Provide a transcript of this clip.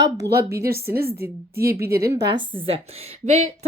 Bulabilirsiniz diyebilirim ben size. Ve